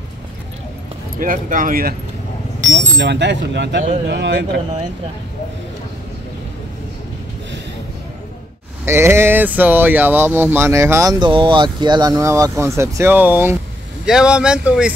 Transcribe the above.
Cuidado, te vamos a vida. No, levanta eso, levanta, porque no entra. Pero no entra. Eso, ya vamos manejando aquí a la Nueva Concepción. Llévame en tu bicicleta.